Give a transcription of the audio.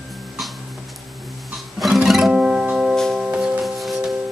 (no speech)